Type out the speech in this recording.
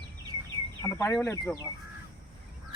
அந்த பழைய வலை எடுத்துட்டு வாப்பா.